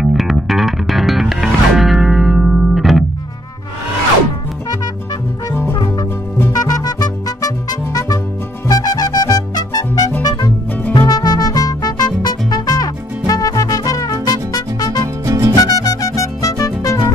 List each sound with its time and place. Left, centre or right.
0.0 s music: centre
5.8 s music: left
15.2 s music: right
15.5 s music: left